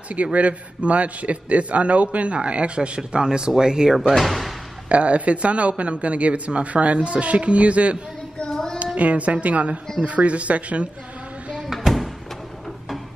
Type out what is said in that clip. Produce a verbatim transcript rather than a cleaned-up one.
To get rid of much if it's unopened. I actually I should have thrown this away here, but uh, if it's unopened, I'm gonna give it to my friend so she can use it. And same thing on the, in the freezer section.